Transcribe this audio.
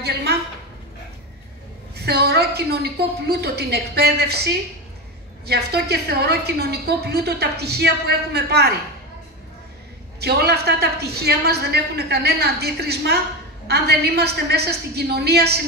Επάγγελμα. Θεωρώ κοινωνικό πλούτο την εκπαίδευση, γι' αυτό και θεωρώ κοινωνικό πλούτο τα πτυχία που έχουμε πάρει. Και όλα αυτά τα πτυχία μας δεν έχουν κανένα αντίχρισμα αν δεν είμαστε μέσα στην κοινωνία.